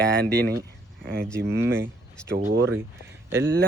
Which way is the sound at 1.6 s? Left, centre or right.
Centre.